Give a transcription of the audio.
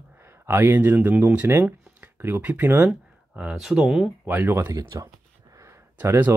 ing는 능동 진행, 그리고 pp는 수동 완료가 되겠죠. 자, 그래서